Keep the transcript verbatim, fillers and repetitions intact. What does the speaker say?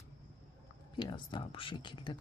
Biraz daha bu şekilde.